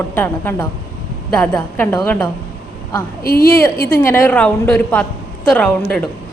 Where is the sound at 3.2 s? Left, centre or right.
Left.